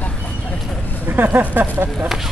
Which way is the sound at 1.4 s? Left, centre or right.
Right.